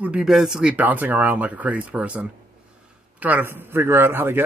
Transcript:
would be basically bouncing around like a crazed person, trying to figure out how to get